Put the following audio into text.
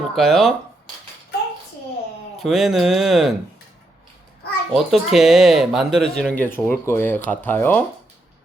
볼까요? 교회는 어떻게 만들어지는 게 좋을 거예요? 같아요?